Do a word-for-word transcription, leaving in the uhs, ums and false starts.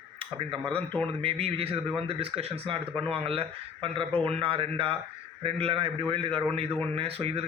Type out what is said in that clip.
அப்படின்ற மாதிரி தான் தோணுது. மேபி விஜய் சேதுபதி வந்து டிஸ்கஷன்ஸ்லாம் அடுத்து பண்ணுவாங்கல்ல, பண்ணுறப்ப ஒன்றா ரெண்டா, ரெண்டுலனா எப்படி வைல்டு கார்டு ஒன்று, இது ஒன்று. ஸோ இது.